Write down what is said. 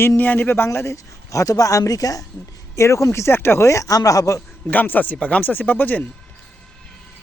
নিয়ে নেবে বাংলাদেশ, হয়তোবা আমেরিকা, এরকম কিছু একটা হয়ে আমরা হব গামছা সিপা। গামছা সিপা বোঝেন?